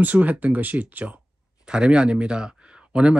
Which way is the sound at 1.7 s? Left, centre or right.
Centre.